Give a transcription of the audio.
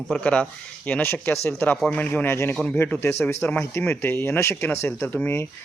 संपर्क करा. येणं शक्य असेल तर अपॉइंटमेंट घेऊन या, जेणेकरून भेट होते, सविस्तर माहिती मिळते. येणं शक्य नसेल तर तुम्ही.